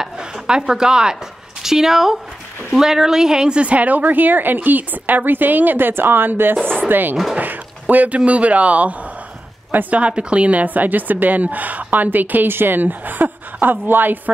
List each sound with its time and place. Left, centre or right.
0.0 s a woman's voice: centre; by 6.5 s right
6.6 s a sound: centre
6.9 s a woman's voice: right
7.3 s a sound: right
8.3 s speech: right
9.7 s speech: right
9.9 s a woman's voice: right